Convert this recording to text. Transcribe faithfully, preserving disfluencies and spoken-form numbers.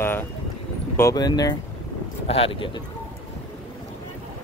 Uh, boba in there. I had to get it.